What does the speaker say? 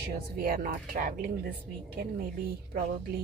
Issues. We are not traveling this weekend. Maybe probably.